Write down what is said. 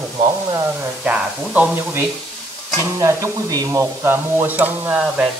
Một món chả cuốn tôm nha quý vị. Xin chúc quý vị một mùa xuân về.